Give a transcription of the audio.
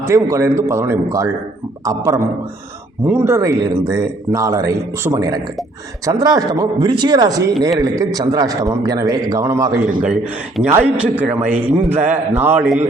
10:45 11:45, அப்புறம் 3:30 4:30 சுப நேரங்கள். சந்திராஷ்டமம் விருச்சிக ராசி நேயர்களுக்கு சந்திராஷ்டமம். எனவே கவனமாக இருங்கள். ஞாயிற்றுக்கிழமை இந்த நாளில்.